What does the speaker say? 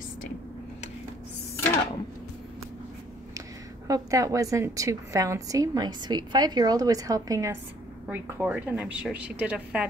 So, hope that wasn't too bouncy. My sweet 5-year-old was helping us record, and I'm sure she did a fabulous.